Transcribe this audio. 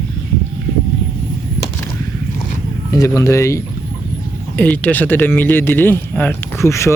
এই যে বন্ধুরা, এইটার সাথে এটা মিলিয়ে দিলি আর খুব সহজ।